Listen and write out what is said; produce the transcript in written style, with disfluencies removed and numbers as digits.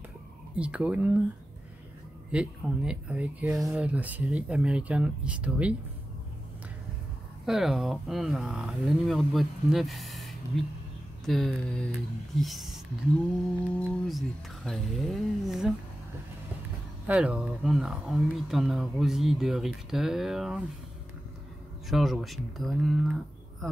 Icon. Et on est avec la série American History. Alors, on a le numéro de boîte 9, 8, 10, 12 et 13. Alors, on a en 8, on a Rosie de Rifter, George Washington,